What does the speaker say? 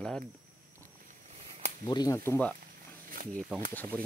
Lad. Buring nagtumba. Sige, panguto sa buring.